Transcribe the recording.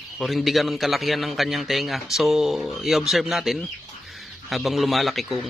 Or hindi ganun kalakihan ng kanyang tenga. So, i-observe natin habang lumalaki kung